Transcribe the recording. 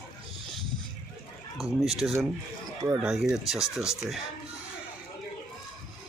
ঘুগনি station পুরো ঢাকে যাচ্ছে আস্তে আস্তে।